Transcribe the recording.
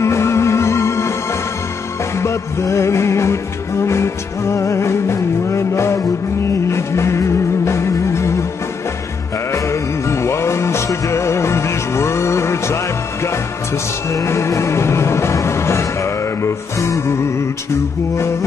But then would come the time when I would need you. And once again these words I've got to say. I'm a fool to